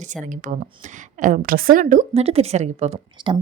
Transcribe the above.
തിരിച്ചിറങ്ങി പോന്നു. ഡ്രസ്സ് കണ്ടു, എന്നിട്ട് തിരിച്ചിറങ്ങി പോന്നു. ഇഷ്ടം.